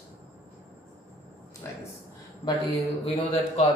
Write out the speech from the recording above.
Like this. But we know that